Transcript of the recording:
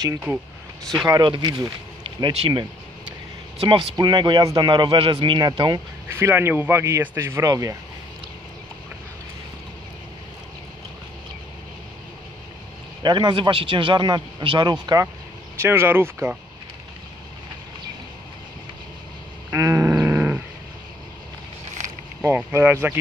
Odcinku Suchary od widzów. Lecimy. Co ma wspólnego jazda na rowerze z minetą? Chwila nieuwagi, jesteś w rowie. Jak nazywa się ciężarna żarówka? Ciężarówka. O, teraz jakiś.